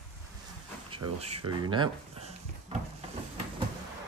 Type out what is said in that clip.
which I will show you now.